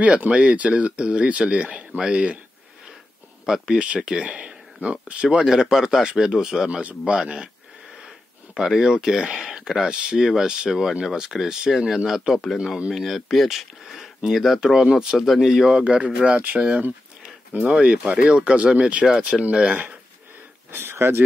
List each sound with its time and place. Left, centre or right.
0.3 s speech: right
3.4 s speech: centre
3.7 s speech: right
5.5 s speech: centre
6.8 s speech: right
8.5 s speech: centre
15.1 s speech: centre
15.8 s speech: right
19.0 s speech: centre
19.4 s speech: right
20.7 s speech: right